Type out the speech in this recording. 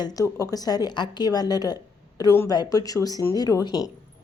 వెళ్తూ ఒకసారి అక్కి వాళ్ళ రూమ్ వైపు చూసింది రోహి.